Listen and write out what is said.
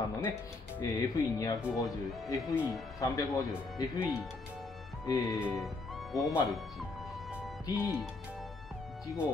んのね、FE250、FE350、FE501、TE15。